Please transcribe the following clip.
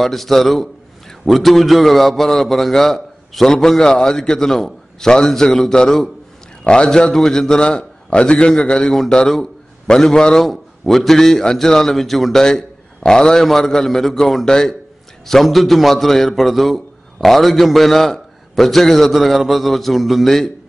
పాటిస్తారు. వృత్తి ఉద్యోగ వ్యాపారాల పరంగా స్వల్పంగా ఆధిక్యతను సాధించగలుగుతారు. ఆధ్యాత్మిక చింతన అధికంగా కలిగి ఉంటారు. పనిభారం, ఒత్తిడి అంచనాలను మించి ఉంటాయి. ఆదాయ మార్గాలు మెరుగ్గా ఉంటాయి. సంతృప్తి మాత్రం ఏర్పడదు. ఆరోగ్యం పైన ప్రత్యేక శ్రద్ధను కనపరచవలసి ఉంటుంది.